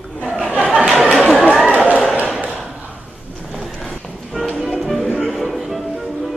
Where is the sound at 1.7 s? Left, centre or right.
Right.